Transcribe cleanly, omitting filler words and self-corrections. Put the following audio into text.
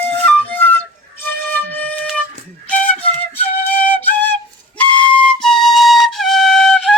(no speech)